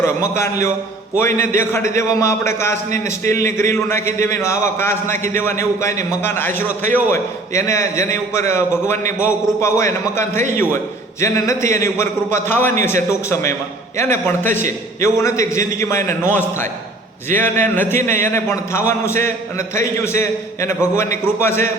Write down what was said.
મકાન લ્યો, કોઈને દેખાડી દેવામાં આપણે કાચની ને સ્ટીલની ગ્રીલું નાખી દેવી ને આવા કાચ નાખી દેવાને એવું કાંઈ નહીં. મકાન આશરો થયો હોય એને, જેની ઉપર ભગવાનની બહુ કૃપા હોય એને મકાન થઈ ગયું હોય, જેને નથી એની ઉપર કૃપા થવાની છે ટૂંક સમયમાં, એને પણ થશે. એવું નથી કે જિંદગીમાં એને નો જ થાય. જેને નથી ને એને પણ થવાનું છે અને થઈ ગયું છે, એને ભગવાનની કૃપા છે.